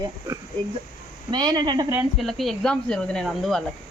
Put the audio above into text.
Main ఏంటంటే friends, వీళ్ళకి exams జరుగుతున్నాయి నందు వాళ్ళకి.